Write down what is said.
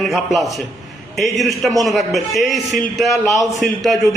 ঘাপলা আছে। এই জিনিসটা মনে রাখবেন। এই সিলটা, লাল সিলটা যদি